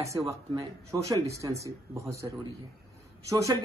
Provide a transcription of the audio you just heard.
ऐसे वक्त में सोशल डिस्टेंसिंग बहुत ज़रूरी है। सोशल।